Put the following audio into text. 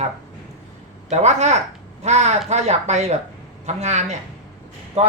แต่ว่าถ้าอยากไปแบบทำงานเนี่ย ก็